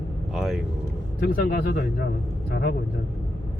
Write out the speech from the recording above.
아이고. 정상 가서도 이제 잘하고 이제.